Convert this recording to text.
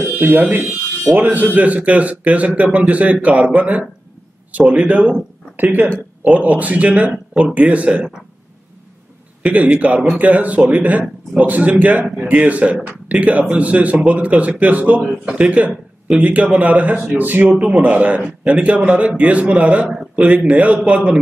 तो यानी और इसे जैसे कह सकते हैं अपन, जैसे एक कार्बन है, सॉलिड है वो, ठीक है, और ऑक्सीजन है और गैस है, ठीक है। ये कार्बन क्या है, सॉलिड है, ऑक्सीजन क्या है, गैस है, ठीक है। अपन इसे संबोधित कर सकते हैं इसको, ठीक है। तो ये क्या बना रहा है, CO2 बना रहा है, यानी क्या बना रहा है, गैस बना रहा है। तो एक नया उत्पाद बन।